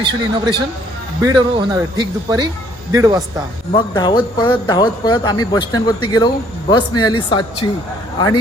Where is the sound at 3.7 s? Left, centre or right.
Centre.